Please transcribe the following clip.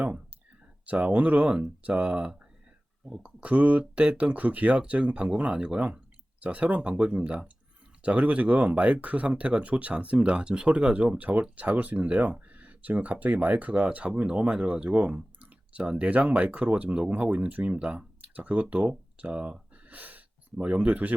자, 오늘은 자, 그때 했던 그 기하학적인 방법은 아니고요. 자, 새로운 방법입니다. 자, 그리고 지금 마이크 상태가 좋지 않습니다. 지금 소리가 좀 작을 수 있는데요. 지금 갑자기 마이크가 잡음이 너무 많이 들어가지고 자, 내장 마이크로 지금 녹음하고 있는 중입니다. 자, 그것도 자, 뭐 염두에 두시고.